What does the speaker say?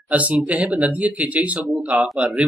اسين ڪنهن به نديء کي چئي سگهون ٿا.